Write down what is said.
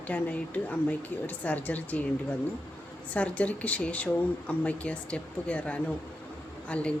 മാറ്റാനായിട്ട് അമ്മയ്ക്ക് ഒരു സർജറി ചെയ്യേണ്ടി വന്നു. സർജറിക്ക് ശേഷവും അമ്മയ്ക്ക് സ്റ്റെപ്പ് കയറാനോ അല്ലെങ്കിൽ.